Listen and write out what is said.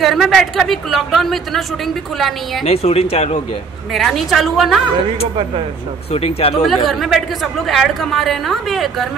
घर में बैठ के अभी लॉकडाउन में इतना शूटिंग भी खुला नहीं है। नहीं, शूटिंग चालू हो गया। मेरा नहीं चालू हुआ ना। रवि को पता है सब। शूटिंग चालू हो गया। मतलब घर में बैठ के सब लोग ऐड कमा रहे हैं ना अभी घर में।